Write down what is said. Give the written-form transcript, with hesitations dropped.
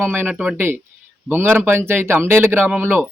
అయినటువంటి బొంగారం పంచాయతీ అండేలి గ్రామంలో